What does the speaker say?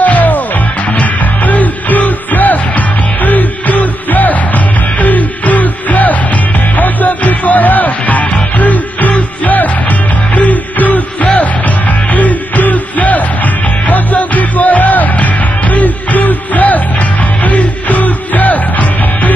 Enthusiast! Enthusiast! Enthusiast! Hoćem biti tvoj. Enthusiast! Enthusiast! Enthusiast! Hoćem biti tvoj. Enthusiast! Enthusiast!